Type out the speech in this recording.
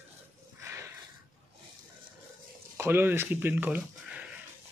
खोलो इसकी पिन खोलो।